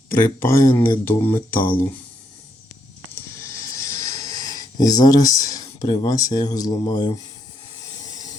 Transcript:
Припаяне до металу. І зараз при вас я його зламаю.